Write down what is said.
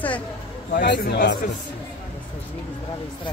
Vaistinu vaskrse. Da se živi, zdravi i sretni.